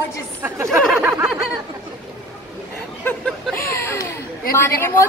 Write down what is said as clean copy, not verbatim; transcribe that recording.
Mani mo.